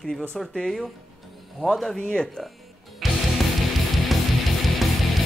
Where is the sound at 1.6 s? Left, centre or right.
Centre.